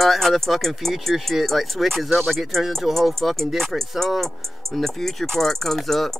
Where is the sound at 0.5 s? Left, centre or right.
Centre.